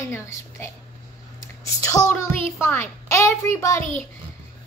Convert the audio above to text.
With it. It's totally fine. Everybody.